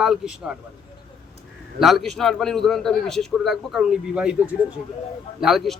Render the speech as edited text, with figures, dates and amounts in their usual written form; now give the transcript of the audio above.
লালকৃষ্ণ আডবাণী। লালকৃষ্ণ আডবাণীর উদাহরণটা আমি বিশেষ করে রাখবো, কারণ উনি বিবাহিত ছিলেন সেই জন্য। লালকৃষ্ণ।